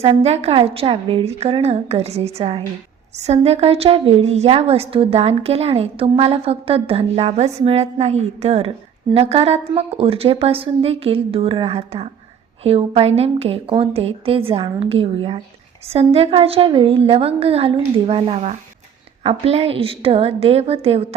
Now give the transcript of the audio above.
संध्याकाळच्या वेळी करणं गरजेचं आहे. संध्याकाळच्या वेळी या वस्तू दान केल्याने तुम्हाला फक्त धनलाभच मिळत नाही, तर नकारात्मक ऊर्जेपासून देखील दूर राहता. हे उपाय नेमके कोणते ते जाणून घेऊयात. संध्याकाळच्या वेळी लवंग घालून दिवा लावा. आपल्या इष्ट देवदेवता.